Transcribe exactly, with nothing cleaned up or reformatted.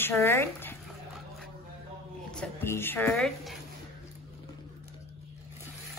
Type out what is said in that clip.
Shirt. It's a t-shirt.